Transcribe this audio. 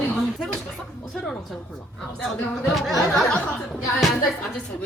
새로 시켰어? 어, 세로랑 제로 콜라. 야, 앉아있어, 앉아있어.